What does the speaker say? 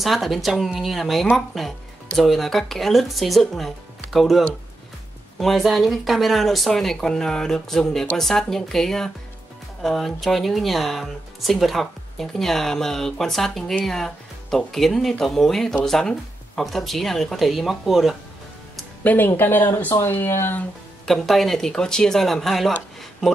Sát ở bên trong như là máy móc này, rồi là các kẽ nứt xây dựng này, cầu đường. Ngoài ra những cái camera nội soi này còn được dùng để quan sát những cái cho những nhà sinh vật học, những cái nhà mà quan sát những cái tổ kiến, tổ mối, tổ rắn, hoặc thậm chí là có thể đi móc cua được. Bên mình camera nội soi cầm tay này thì có chia ra làm hai loại. Một.